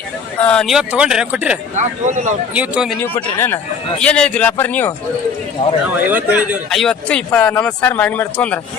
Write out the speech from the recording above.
ನೀವ ತಗೊಂಡ್ರಿ, ಕೊಟ್ರಿ? ನೀವು ತಗೊಂಡಿ, ನೀವು ಕೊಟ್ರಿ. ನಾನು ಏನ್ ಹೇಳಿದ್ರಿ ವ್ಯಾಪಾರ ನೀವು? 50, 40,000 ಮಾಗಣಿ ಮಾಡಿ ತೊಗೊಂಡ್ರ.